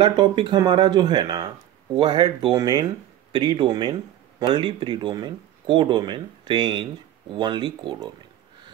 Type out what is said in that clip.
अगला टॉपिक हमारा जो है ना वह है domain, pre domain, only pre domain, codomain, range, only codomain.